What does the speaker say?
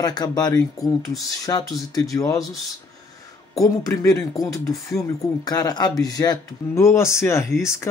Acabar em encontros chatos e tediosos, como o primeiro encontro do filme com um cara abjeto, Noah se arrisca.